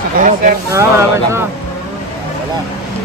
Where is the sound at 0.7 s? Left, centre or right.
Centre.